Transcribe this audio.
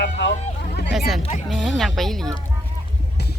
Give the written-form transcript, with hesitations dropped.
ไปสั่นแม่ยังไปอีหลี